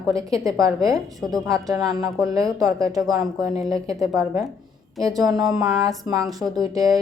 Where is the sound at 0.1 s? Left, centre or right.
Centre.